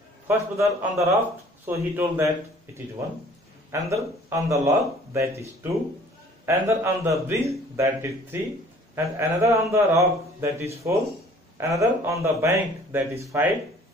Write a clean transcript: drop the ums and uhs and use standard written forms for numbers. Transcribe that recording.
First brother on the raft, so he told that it is 1. Another on the log, that is 2. Another on the bridge, that is 3. And another on the rock, that is 4. Another on the bank, that is 5.